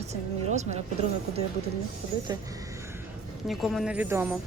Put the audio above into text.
Це не мій розмір, а по-друге, куди я буду в них ходити, нікому не відомо.